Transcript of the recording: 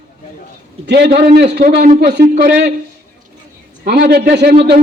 যে ধরনের স্লোগান উপস্থিত করে আমাদের দেশের মধ্যে।